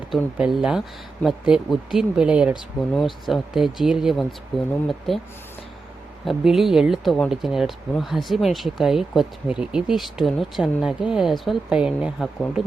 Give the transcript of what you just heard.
ತುಂಡು ಬೆಲ್ಲ ಮತ್ತು ಉದ್ದಿನಬೇಳೆ 2 ಸ್ಪೂನು, ಮತ್ತು ಜೀರಿಗೆ 1 ಸ್ಪೂನು, ಮತ್ತು ಬಿಳಿ ಎಳ್ಳು ತೊಗೊಂಡಿದ್ದೀನಿ 2 ಸ್ಪೂನು, ಹಸಿಮೆಣ್ಸಿಕಾಯಿ, ಕೊತ್ತಂಬರಿ, ಇದಿಷ್ಟನ್ನು ಚೆನ್ನಾಗಿ ಸ್ವಲ್ಪ ಎಣ್ಣೆ ಹಾಕ್ಕೊಂಡು.